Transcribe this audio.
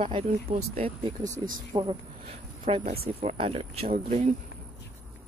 But I don't post it because it's for privacy for other children.